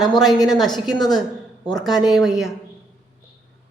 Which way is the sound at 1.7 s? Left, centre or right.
Centre.